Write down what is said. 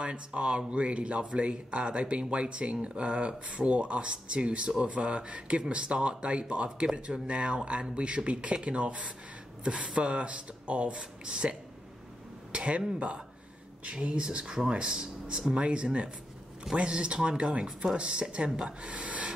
Clients are really lovely. They've been waiting for us to sort of give them a start date, but I've given it to them now, and we should be kicking off the 1st of September. Jesus Christ, it's amazing, isn't it? Where's this time going? 1st September.